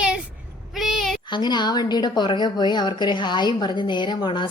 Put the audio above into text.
അങ്ങനെ ആ വണ്ടിയുടെ പുറകെ പോയി അവർക്കൊരു ഹായും പറഞ്ഞ് നേരെ.